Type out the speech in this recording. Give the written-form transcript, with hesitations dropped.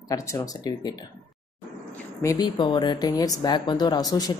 கிடச்சிரும் certificate. Maybe இப்போ ஒரு 10 இயர்ஸ் பேக் வந்து ஒரு அசோசியேட்.